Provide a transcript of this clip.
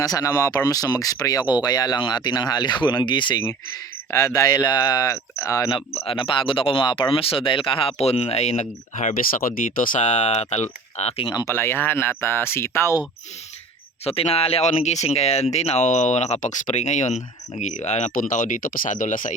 Sana mga farmers na mag-spray ako, kaya lang tinanghali ako ng gising. Dahil napagod ako mga farmers, so dahil kahapon ay nag-harvest ako dito sa aking ampalayahan at sitaw. So tinanghali ako ng gising kaya hindi na ako nakapag-spray ngayon. Napunta ko dito pasado alas.